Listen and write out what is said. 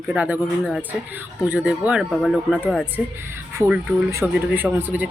রাধা গোবিন্দ আছে, পুজো দেবো। আর বাবা লোকনাথও আছে, ফুল টুল সবজি টবজি সমস্ত কিছু।